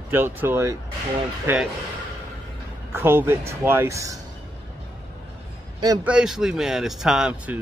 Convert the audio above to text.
Deltoid, torn pec, COVID twice. And basically, man, it's time to